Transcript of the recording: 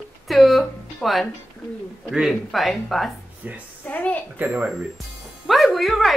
2, 1. Green. Green. Okay, fine, pass. Yes. Damn it. Okay, I didn't write red. Why would you write